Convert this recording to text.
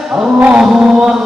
আল্লাহু।